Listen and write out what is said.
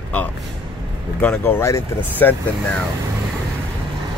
Up. We're gonna go right into the center now.